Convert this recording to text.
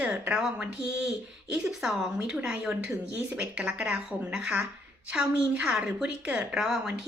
กิดระหว่างวันที่ 22 มิถุนายนถึง 21 กรกฎาคมนะคะ ชาวมีนค่ะ หรือผู้ที่เกิดระหว่างวันที่